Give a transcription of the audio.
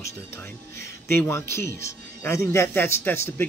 Most of the time. They want keys. And I think that's the biggest.